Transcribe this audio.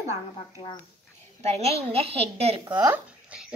வாங்க பார்க்கலாம். பாருங்க, இங்கே ஹெட் இருக்கும்.